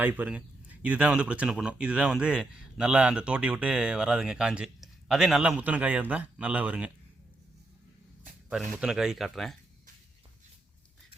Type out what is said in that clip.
காய் பாருங்கள், இதுதான் வந்து பிரச்சனை பண்ணும். இதுதான் வந்து நல்லா அந்த தோட்டையை விட்டு வராதுங்க காஞ்சு. அதே நல்லா முத்தின காயாக இருந்தால் நல்லா வருங்க. பாருங்கள், முத்தின காய் காட்டுறேன்.